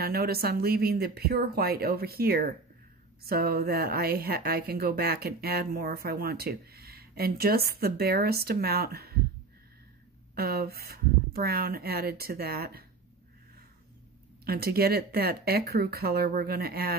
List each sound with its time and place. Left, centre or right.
0.0 s speech: right
10.3 s speech: right
14.4 s speech: right